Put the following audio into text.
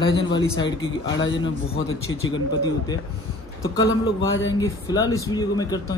अड़ाजन वाली साइड, क्योंकि अड़ाजन में बहुत अच्छे अच्छे गणपति होते हैं। तो कल हम लोग वहाँ जाएंगे। फिलहाल इस वीडियो को मैं करता हूँ।